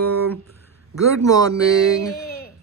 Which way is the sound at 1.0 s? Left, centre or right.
Centre.